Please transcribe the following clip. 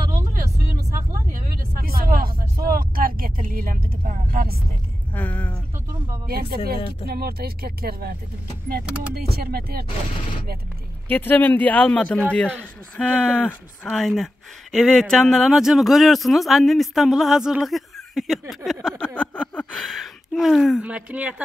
Olur ya, suyunu saklar ya, öyle saklar Bir soğuk, arkadaşlar. soğuk kar getirliyim dedi bana, kar istedi. Ha. Şurada durun baba. Ben de ben Severdi. gitmem, orada erkekler var dedim. Gitmedim, onda içerime derdi gitmedim diye. Getiremem diye almadım diyor. Ha, aynen. Evet canlar, anacığımı görüyorsunuz. Annem İstanbul'a hazırlık yapıyor. Makineye.